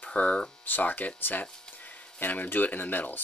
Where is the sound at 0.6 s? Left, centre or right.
Left.